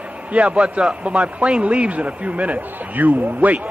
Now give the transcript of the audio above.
Yeah, but my plane leaves in a few minutes. You wait.